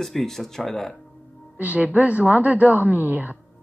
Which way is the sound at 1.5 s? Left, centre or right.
Right.